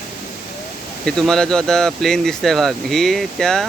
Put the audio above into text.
हे तुम्हाला जो आता प्लेन दिसतंय भाग, ही त्या.